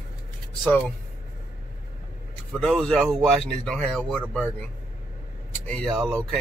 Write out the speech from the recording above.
So, for those y'all who watching this don't have Whataburger and y'all location.